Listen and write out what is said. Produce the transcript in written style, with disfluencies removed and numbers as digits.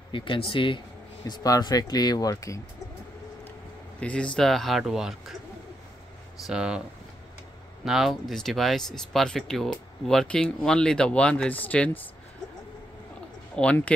You can see it's perfectly working. This is the hard work. So now this device is perfectly working. Only the one resistance, 1K.